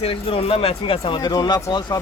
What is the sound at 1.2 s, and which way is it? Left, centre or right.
Speech, left.